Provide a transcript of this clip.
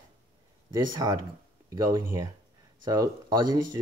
This heart go in here. So all you need to